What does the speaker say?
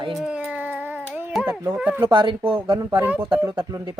Tatlo, tatlo pa rin po, ganun pa rin po, tatlo, tatlo hindi.